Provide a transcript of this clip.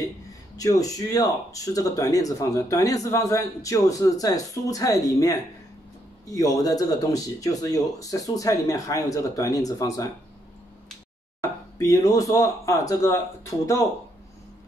就需要吃这个短链脂肪酸。短链脂肪酸就是在蔬菜里面有的这个东西，就是有在蔬菜里面含有这个短链脂肪酸。比如说啊，这个土豆。